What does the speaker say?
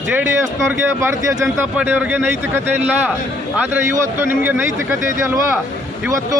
ಜೆಡಿಎಸ್ನವ್ರಿಗೆ, ಭಾರತೀಯ ಜನತಾ ಪಾರ್ಟಿಯವ್ರಿಗೆ ನೈತಿಕತೆ ಇಲ್ಲ. ಆದರೆ ಇವತ್ತು ನಿಮಗೆ ನೈತಿಕತೆ ಇದೆಯಲ್ವಾ? ಇವತ್ತು.